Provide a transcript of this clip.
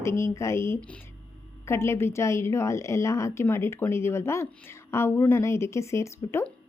ತೆಂಗಿನಕಾಯಿ, ಕಡಲೆ ಬೀಜ, ಎಳ್ಳು ಎಲ್ಲ ಹಾಕಿ ಮಾಡಿಟ್ಕೊಂಡಿದ್ದೀವಲ್ವ, ಆ ಹೂರ್ಣನ ಇದಕ್ಕೆ ಸೇರಿಸ್ಬಿಟ್ಟು.